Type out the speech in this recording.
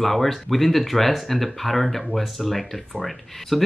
Flowers within the dress and the pattern that was selected for it. So this